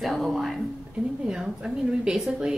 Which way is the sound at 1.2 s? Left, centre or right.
Centre.